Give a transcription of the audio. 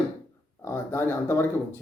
దాన్ని అంతవరకే ఉంచి.